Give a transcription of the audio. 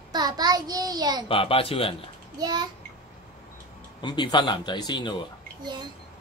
爸爸超人。爸爸超人啊？ Yeah。咁變翻男仔先咯喎。 Yeah。